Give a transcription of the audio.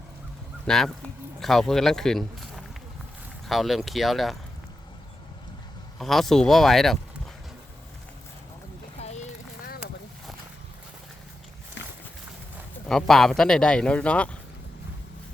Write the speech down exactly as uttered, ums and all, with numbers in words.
นะ เขาเพิ่งกำลังขึ้น เขาเริ่มเคี้ยวแล้ว เขาสู่บ่ไหวดอก เอาป่าไปตั้งได้ได้เนาะเนาะ